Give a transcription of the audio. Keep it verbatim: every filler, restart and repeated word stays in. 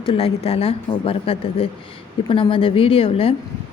துல்லாஹி தாலா பரக்காத்துக்கு. இப்போ நம்ம இந்த வீடியோவில்.